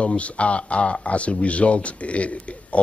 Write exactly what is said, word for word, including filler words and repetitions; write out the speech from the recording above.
Are, are as a result eh, of.